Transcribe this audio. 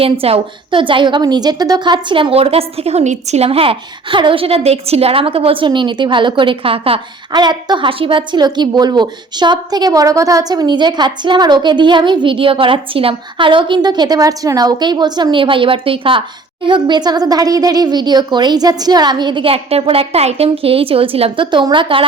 চাউ। তো যাই হোক, আমি নিজেরটা তো খাচ্ছিলাম, ওর কাছ থেকেও নিচ্ছিলাম, হ্যাঁ। আর ও সেটা দেখছিল আর আমাকে বলছিল নে নে তুই ভালো করে খা খা। আর এত হাসি পাচ্ছিল কি বলবো। সব থেকে বড় কথা হচ্ছে আমি নিজে খাচ্ছিলাম আর ওকে দিয়ে আমি ভিডিও করাচ্ছিলাম, আর ও কিন্তু খেতে পারছিল না, ওকেই বলছিলাম নে ভাই এবার তুই খা। যাই হোক, বেচারা তো দাঁড়িয়ে দাঁড়িয়ে ভিডিও করেই যাচ্ছিল আর আমি এদিকে একটার পর একটা আইটেম খেয়েই চলছিলাম। তো তোমরা কারা